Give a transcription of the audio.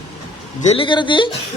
Jelly कर ती.